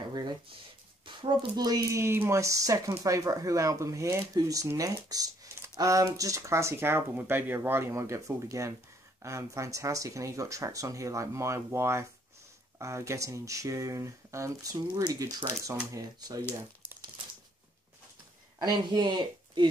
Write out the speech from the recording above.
Really. Probably my second favourite Who album here, Who's Next. Just a classic album with Baby O'Riley and Won't Get Fooled Again. Fantastic. And then you got tracks on here like My Wife, Getting in Tune. Some really good tracks on here. So yeah. And then here is